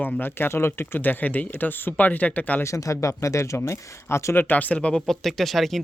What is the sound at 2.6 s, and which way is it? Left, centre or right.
Speech, left.